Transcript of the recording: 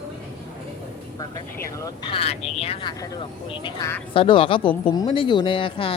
เหมือนเป็นเสียงรถผ่านอย่างเงี้ยค่ะ สะดวกคุยไหมคะ สะดวกครับผมผมไม่ได้อยู่ในอาคาร